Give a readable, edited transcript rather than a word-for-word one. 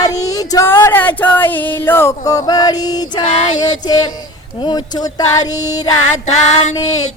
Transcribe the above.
તારી જોડ જોઈ લોકો બળી જાય છે. હું છું તારી રાધાને.